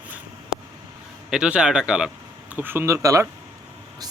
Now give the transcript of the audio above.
এটা হচ্ছে আরেকটা কালার, খুব সুন্দর কালার।